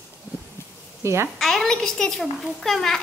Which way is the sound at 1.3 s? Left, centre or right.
Centre.